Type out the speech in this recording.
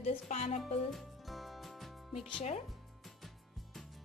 This pineapple mixture.